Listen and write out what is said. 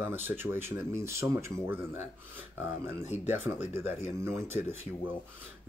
On a situation. It means so much more than that. And he definitely did that. He anointed, if you will,